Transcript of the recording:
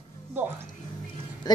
Look.